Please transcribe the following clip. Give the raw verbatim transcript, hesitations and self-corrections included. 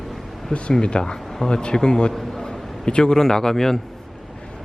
그렇습니다. 어, 지금 뭐 이쪽으로 나가면.